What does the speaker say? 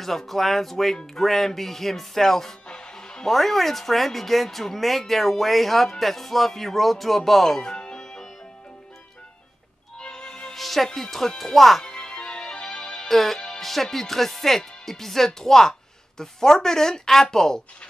Of clans with Grambi himself. Mario and his friend began to make their way up that fluffy road to above. Chapitre 3. Chapitre 7, épisode 3. The Forbidden Apple.